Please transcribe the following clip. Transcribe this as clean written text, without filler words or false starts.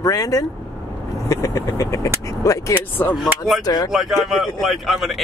Brandon? Like you're some monster. Like I'm an